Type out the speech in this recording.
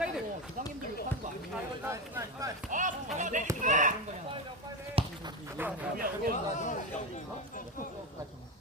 조상님들 욕하는 거 아니에요.